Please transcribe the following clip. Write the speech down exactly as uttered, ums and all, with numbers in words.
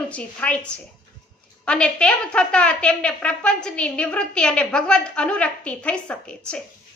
રુચિ થાય છે અને તેમ થતાં તેમને પ્રપંચની નિવૃત્તિ અને ભગવદ અનુરક્તિ થઈ શકે છે.